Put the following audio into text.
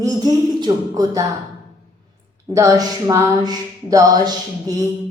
নিজের যোগ্যতা। 10 মাস 10 দিন।